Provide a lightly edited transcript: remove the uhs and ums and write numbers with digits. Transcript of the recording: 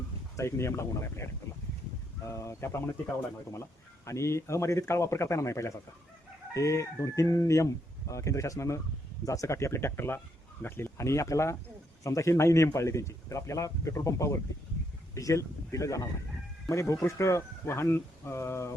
एक नियम लागू होणार आहे आपल्या ट्रॅक्टरला. त्याप्रमाणे ते करावं लागणार आहे तुम्हाला आणि अमर्यादित काळ वापर करता येणार नाही पहिल्यासारखा. हे दोन तीन नियम केंद्र शासनानं जाचकाठी आपल्या ट्रॅक्टरला घातलेले आणि आपल्याला समजा हे नाही नियम पाळले त्यांचे, तर आपल्याला पेट्रोल पंपावरती डिझेल दिलं जाणार नाही. म्हणजे भूपृष्ठ वाहन.